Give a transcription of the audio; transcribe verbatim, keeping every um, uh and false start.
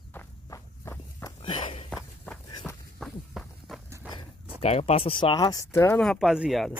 Os caras passam só arrastando, rapaziada.